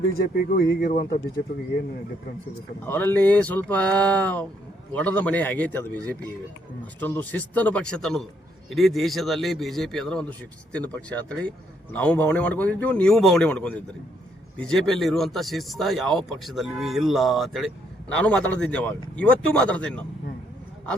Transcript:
ಬಿಜೆಪಿಗೂ ಈಗಿರುವಂಥ ಬಿಜೆಪಿಗೂ ಏನು ಡಿಫ್ರೆನ್ಸ್ ಇದೆ ಸರ್? ಅವರಲ್ಲಿ ಸ್ವಲ್ಪ ಒಡೆದ ಮನೆ ಆಗೈತೆ ಅದು ಬಿಜೆಪಿ. ಈಗ ಅಷ್ಟೊಂದು ಶಿಸ್ತಿನ ಪಕ್ಷ ತನ್ನದು. ಇಡೀ ದೇಶದಲ್ಲಿ ಬಿಜೆಪಿ ಅಂದ್ರೆ ಒಂದು ಶಿಸ್ತಿನ ಪಕ್ಷ ಅಂತೇಳಿ ನಾವು ಭಾವನೆ ಮಾಡ್ಕೊಂಡಿದ್ವಿ, ನೀವು ಭಾವನೆ ಮಾಡ್ಕೊಂಡಿದ್ರಿ. ಬಿಜೆಪಿಯಲ್ಲಿ ಇರುವಂಥ ಶಿಸ್ತ ಯಾವ ಪಕ್ಷದಲ್ಲಿಯೂ ಇಲ್ಲ ಅಂತೇಳಿ ನಾನು ಮಾತಾಡ್ತಿದ್ದೆ ಅವಾಗ, ಇವತ್ತು ಮಾತಾಡ್ತೀನಿ ನಾನು.